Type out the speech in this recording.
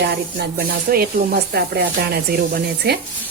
આ રીતના જ બનાવશો, એટલું મસ્ત આપણે આ ધાણા જીરું બને છે.